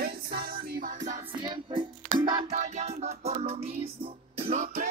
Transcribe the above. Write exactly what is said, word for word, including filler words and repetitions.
Pensaron iba a andar siempre batallando por lo mismo. No.